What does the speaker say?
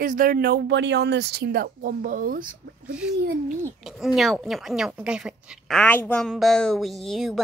Is there nobody on this team that wumbos? What do you even mean? No, no, no. Guys, I wumbo, you.